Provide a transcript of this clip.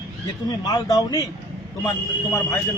যে তুমি মাল দাওনি, তোমার ভাইদের।